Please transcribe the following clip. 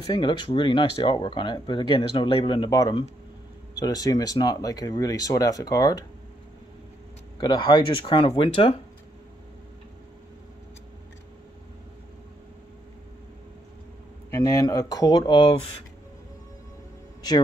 Thing. It looks really nice, the artwork on it, but again, there's no label in the bottom, so I'd assume it's not like a really sought after card. Got a Hydra's Crown of Winter. And then a Court of